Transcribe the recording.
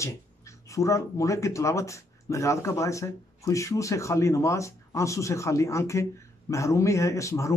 सूरह मुल्क की तिलावत नजात का बायस है। खुशू से खाली नमाज, आंसू से खाली आंखें, महरूमी है इस महरूम।